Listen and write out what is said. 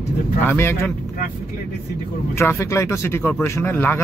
আমি একজন ট্রাফিক লাইটও সিটি কর্পোরেশনের লাগা।